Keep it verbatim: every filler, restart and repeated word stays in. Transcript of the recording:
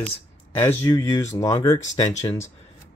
As you use longer extensions,